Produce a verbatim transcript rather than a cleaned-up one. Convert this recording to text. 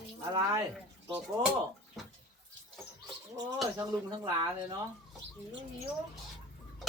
อะไรโกโก้ โอ้ยทั้งลุงทั้งหลานเลยเนาะ หิวหิว